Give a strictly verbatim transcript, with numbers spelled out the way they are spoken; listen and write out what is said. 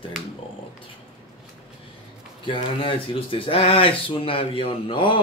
El otro. ¿Qué van a decir ustedes? Ah, es un avión. No.